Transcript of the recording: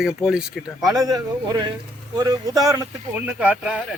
Police கிட்ட பல ஒரு உதாரணத்துக்கு ஒன்று காட்டுறேன்.